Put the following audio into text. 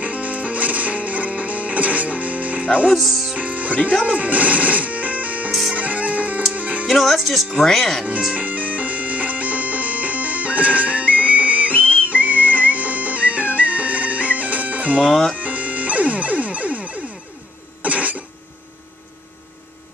That was pretty dumb of me. You know, that's just grand. Come on.